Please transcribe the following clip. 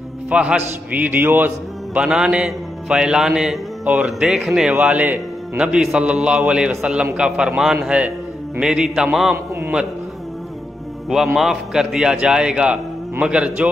फहश videos बनाने, फैलाने और देखने वाले, नबी सल्लल्लाहु अलैहि वसल्लम का फरमान है, मेरी तमाम उम्मत वह माफ़ कर दिया जाएगा, मगर जो।